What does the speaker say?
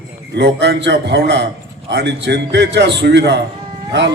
लोकांच्या भावना आणि जनतेच्या सुविधा ह्या.